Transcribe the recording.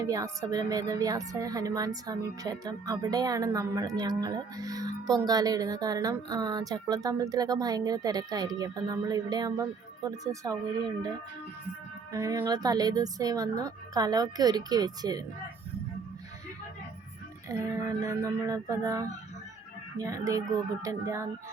വ്യാസപുരം വേദവ്യാസ ഹനുമാൻ സ്വാമി ക്ഷേത്രം. അവിടെയാണ് ഞങ്ങൾ പൊങ്കാല ഇടുന്നത്. കാരണം ചക്കുളത്തമ്പലത്തിലൊക്കെ ഭയങ്കര തിരക്കായിരിക്കും. അപ്പം നമ്മൾ ഇവിടെ ആകുമ്പം കുറച്ച് സൗകര്യമുണ്ട്. അങ്ങനെ ഞങ്ങൾ തലേ ദിവസമേ വന്ന് കലമൊക്കെ ഒരുക്കി വെച്ചിരുന്നു. നമ്മളപ്പോൾ അതാ ഞാൻ ദേ ഗോപുട്ടൻ.